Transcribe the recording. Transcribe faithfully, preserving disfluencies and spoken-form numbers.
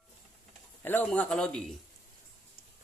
Hello mga kalodi.